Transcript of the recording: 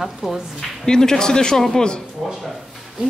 Raposa. E onde é que você deixou a raposa?